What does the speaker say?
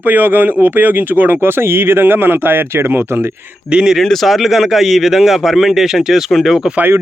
ఉపయోగించుకోవడం కోసం ఈ విధంగా మనం తయారు చేయడం అవుతుంది. దీన్ని 2 సార్లు కనుక ఈ విధంగా ఫర్మెంటేషన్ చేసుకుంటే ఒక 5